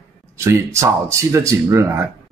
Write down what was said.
所以早期的浸润癌。